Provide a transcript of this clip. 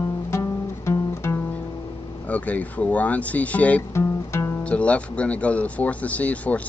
Okay, so we're on C shape. To the left, we're going to go to the fourth of C. Fourth